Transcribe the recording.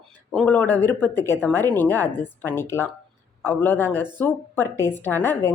உங்களோட விருப்பத்துக்கு ஏற்ற மாதிரி நீங்கள் அட்ஜஸ்ட் பண்ணிக்கலாம். அவ்வளோதாங்க, சூப்பர் டேஸ்ட்டான.